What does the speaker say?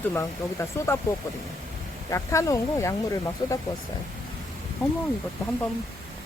또 막 여기다 쏟아 부었거든요. 약 타놓은 거 약물을 막 쏟아 부었어요. 어머, 이것도 한번.